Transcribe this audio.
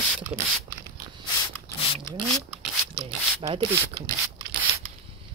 금어. 이거는 네, 마드리드 금어.